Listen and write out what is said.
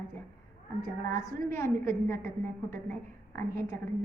आमच्याकडं असून बी आम्ही कधी नटत नाही, फुटत नाही आणि ह्यांच्याकडे.